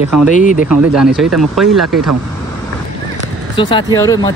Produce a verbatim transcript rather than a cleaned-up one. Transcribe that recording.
देखाउँदै देखाउँदै जानेछु है त म पहिलाकै ठाउँ। सो साथीहरू, म।